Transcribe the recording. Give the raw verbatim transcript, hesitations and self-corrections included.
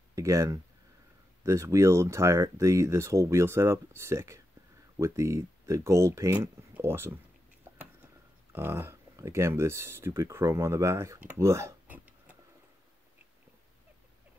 Again, this wheel entire, the this whole wheel setup, sick. With the, the gold paint, awesome. Uh, again, with this stupid chrome on the back. Blech.